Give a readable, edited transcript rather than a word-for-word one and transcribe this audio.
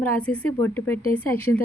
రాసేసి బొట్టు పెట్టేసి అక్షింతలు.